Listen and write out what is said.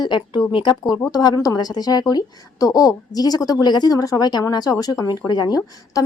একটু মেকআপ করবো, তো ভাবলাম তোমাদের সাথে শেয়ার করি। তো জিজ্ঞাসা করতে ভুলে গেছি, তোমরা সবাই কেমন আছো অবশ্যই কমেন্ট করে জানিও। তো আমি